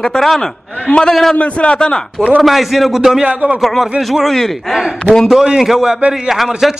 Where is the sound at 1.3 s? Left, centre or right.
Left.